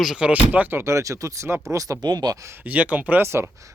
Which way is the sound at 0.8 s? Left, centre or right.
Right.